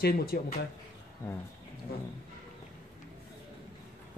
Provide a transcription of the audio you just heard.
Trên 1 triệu một cây. À. Vâng.